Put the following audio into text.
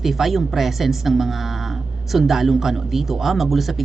Yung presence ng mga sundalong Kano dito. Ah, magulo sa